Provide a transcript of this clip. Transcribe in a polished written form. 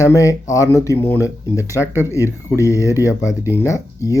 செமே 603 இந்த டிராக்டர் இருக்கக்கூடிய ஏரியா பார்த்துட்டிங்கன்னா.